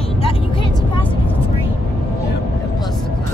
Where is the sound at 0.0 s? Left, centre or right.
Centre.